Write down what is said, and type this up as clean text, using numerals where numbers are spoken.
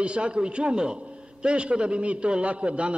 Isaković umro, teško da bi mi to lako danas.